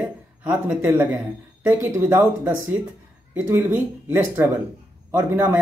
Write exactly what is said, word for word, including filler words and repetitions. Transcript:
हाथ में तेल लगे हैं। Take it without the sheath, it will be less trouble. और बिना।